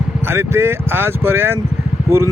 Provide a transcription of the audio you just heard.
आणि ते आजपर्यंत पूर्ण.